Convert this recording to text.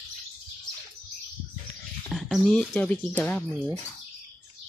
อันนี้จะเอาไปกินกับลาบหมู